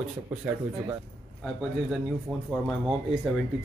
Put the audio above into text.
सब कुछ सेट हो चुका है। I purchased a new phone for my mom, A73।